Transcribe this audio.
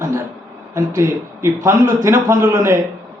అన్నారు. అంటే ఈ పండ్లు తిన పండ్లలోనే.